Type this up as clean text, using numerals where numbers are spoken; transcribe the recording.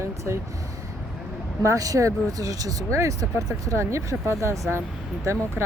Masie były to rzeczy złe. Jest to partia, która nie przepada za demokracją.